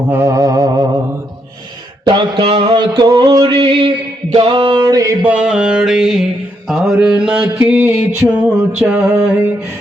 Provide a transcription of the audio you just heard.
হাত। টাকা করি গাড়ি বাড়ি আর না কিছু চাই।